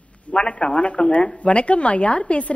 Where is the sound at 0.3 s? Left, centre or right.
Left.